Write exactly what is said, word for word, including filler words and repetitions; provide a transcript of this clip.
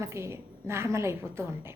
మనకి నార్మల్ అయిపోతూ ఉంటాయి.